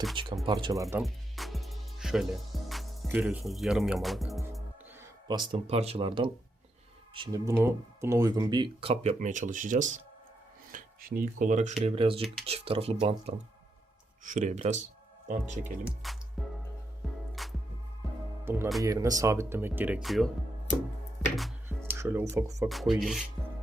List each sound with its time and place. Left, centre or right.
0.4 s speech: centre
1.0 s music: centre
5.3 s speech: centre
16.0 s music: centre
18.4 s speech: centre
22.7 s rub: centre